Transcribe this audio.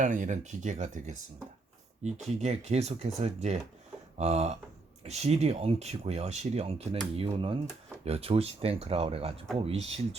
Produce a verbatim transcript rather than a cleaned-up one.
라는 이런 기계가 되겠습니다. 이 기계 계속해서 이제 어, 실이 엉키고요. 실이 엉키는 이유는 조시 탱크라고 그래가지고 윗실.